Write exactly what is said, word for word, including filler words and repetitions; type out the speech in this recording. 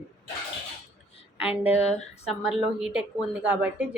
And సమ్మర్లో heat ఎక్కువ ఉంది కాబట్టి.